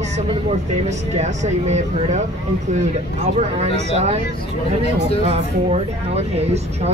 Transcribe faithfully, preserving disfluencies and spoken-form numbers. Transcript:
Some of the more famous guests that you may have heard of include Albert Einstein, Henry uh, Ford, Helen Hayes, Charlie.